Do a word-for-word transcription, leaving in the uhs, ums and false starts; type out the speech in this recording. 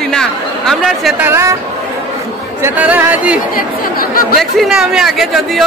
না আমরা সেতারা সেতারা হাজি দেখছি না আমি আগে যদিও।